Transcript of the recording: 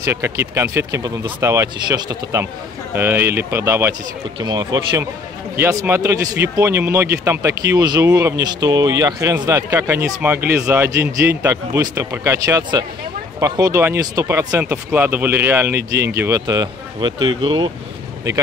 Какие-то конфетки потом доставать, еще что-то там, или продавать этих покемонов. В общем, я смотрю, здесь в Японии многих там такие уже уровни, что я хрен знает, как они смогли за один день так быстро прокачаться. Походу, они 100% вкладывали реальные деньги в эту игру. И как